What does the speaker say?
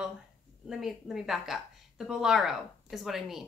Let me back up. The Bolaro is what I mean.